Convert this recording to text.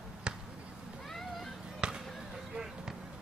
That's good.